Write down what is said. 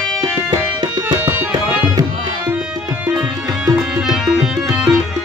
(no speech)